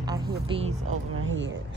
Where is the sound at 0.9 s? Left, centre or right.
Right.